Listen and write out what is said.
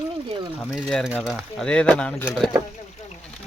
அமைதியாக இருங்க. அதான் அதே தான் நானும் சொல்கிறேன்.